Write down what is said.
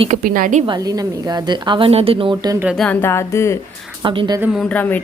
இதுக்கு பின்னாடி வல்லினம் மிகாது. அவனது நோட்டுன்றது அந்த அது அப்படின்றது மூன்றாம்.